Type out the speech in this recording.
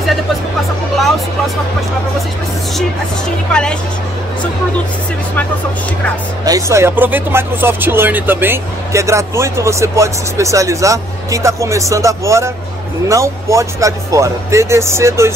Quiser, depois eu vou passar pro Glaucio, o Glaucio vai compartilhar para vocês, para assistirem palestras sobre produtos e serviços Microsoft de graça. É isso aí. Aproveita o Microsoft Learn também, que é gratuito, você pode se especializar. Quem está começando agora não pode ficar de fora. TDC.